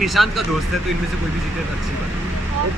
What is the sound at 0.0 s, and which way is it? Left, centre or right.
Speech, centre.